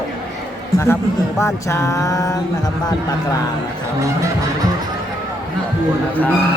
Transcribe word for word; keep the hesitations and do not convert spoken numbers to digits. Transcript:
นะครับหมู่บ้านช้างนะครับ บ้านตากลางนะครับ ขอบคุณนะครับ